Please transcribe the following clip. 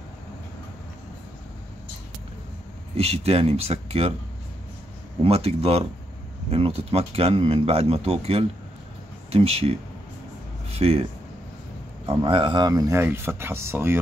إشي تاني مسكر، وما تقدر انه تتمكن من بعد ما تاكل تمشي في امعائها من هاي الفتحة الصغيرة.